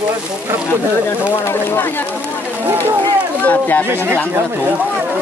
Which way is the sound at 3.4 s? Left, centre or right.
Left.